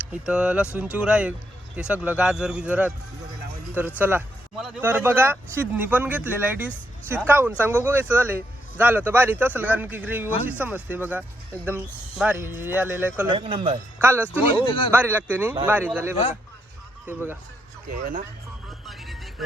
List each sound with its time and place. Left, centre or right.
0.0 s speech: centre
13.3 s a man's voice: centre
14.0 s speech: centre
14.6 s speech: left
14.9 s speech: centre
16.1 s speech: left
17.1 s speech: centre
18.0 s speech: right
18.9 s vehicle: centre